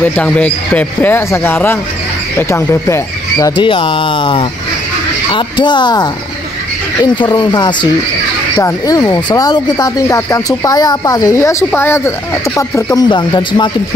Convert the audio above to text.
Wedang bebek, sekarang pegang bebek. Jadi ya ada informasi dan ilmu selalu kita tingkatkan supaya apa sih? Ya supaya cepat berkembang dan semakin.